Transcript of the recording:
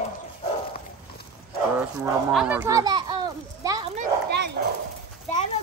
Splashing with her mom right there. I'm gonna call that, I'm gonna daddy. Dad.